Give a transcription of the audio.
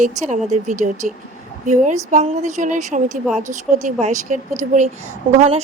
দেখছেন আমাদের ভিডিওটি। ভিউয়ার্স, বাংলাদেশ জুয়েলারি সমিতি বাজুস কর্তৃক 22 ক্যারেট প্রতি ভরি গহনা।